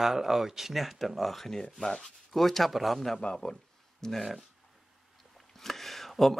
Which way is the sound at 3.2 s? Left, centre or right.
Left.